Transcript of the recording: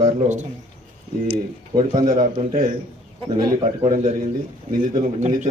వారిలో ఈ కోడి పందాలు ఆడుతుంటే మేము వెళ్ళి పట్టుకోవడం జరిగింది. నిందితులు.